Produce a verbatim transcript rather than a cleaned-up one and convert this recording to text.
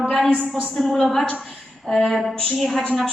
Organizm postymulować, e, przyjechać na